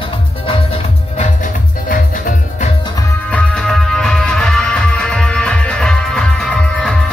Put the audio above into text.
(no speech)